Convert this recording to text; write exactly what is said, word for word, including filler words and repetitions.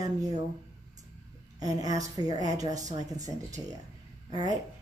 M you and ask for your address so I can send it to you. All right.